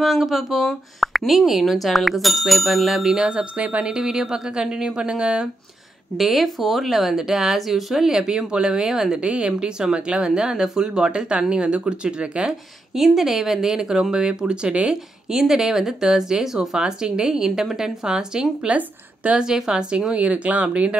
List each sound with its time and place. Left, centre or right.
0.0 s speech: centre
3.2 s speech: centre
3.5 s speech: right
3.8 s speech: centre
6.1 s speech: centre
9.2 s speech: right
12.9 s speech: centre; by 14.9 s right
14.9 s speech: centre
18.7 s a woman's voice: right
19.3 s speech: centre
20.2 s speech: right